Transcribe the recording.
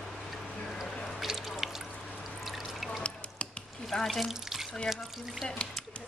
Keep adding till you're happy with it.